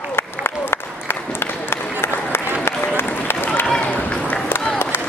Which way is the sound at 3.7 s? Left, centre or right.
Left.